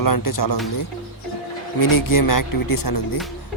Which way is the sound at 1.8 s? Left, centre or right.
Left.